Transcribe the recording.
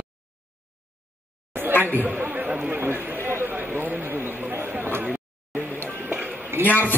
Andi. Ñaar.